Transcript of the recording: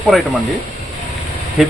Super item అండి.